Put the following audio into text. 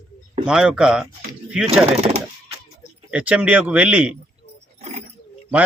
మా యొక్క future agenda హెచ్ఎండిఏకు వెళ్ళి మా.